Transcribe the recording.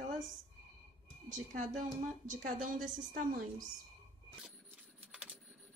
De cada um desses tamanhos.